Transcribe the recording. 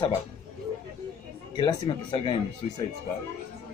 Batman. Qué lástima que salga en Suicide Squad.